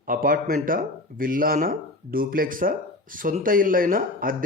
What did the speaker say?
అపార్ట్మెంటా, విల్లానా, డూప్లెక్సా, సొంత ఇల్లైనా అద్దె.